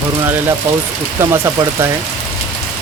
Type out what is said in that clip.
भरून आलेला पाऊस उत्तम असा पडत आहे.